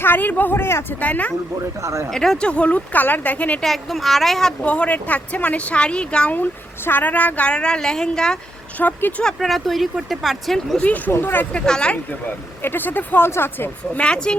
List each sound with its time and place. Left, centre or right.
0.0 s speech: left
0.9 s speech: left
1.8 s speech: right
2.0 s speech: centre
2.5 s speech: left
3.6 s speech: centre
4.6 s speech: left
8.8 s speech: left
9.2 s speech: centre
10.8 s speech: left
11.1 s speech: left
11.5 s speech: centre
12.6 s speech: left
13.9 s speech: centre